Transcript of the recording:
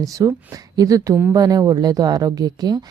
ಇದು ತುಂಬಾ ಒಳ್ಳೆಯದು ಆರೋಗ್ಯಕ್ಕೆ.